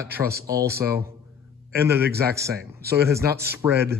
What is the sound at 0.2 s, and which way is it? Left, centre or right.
Speech, right.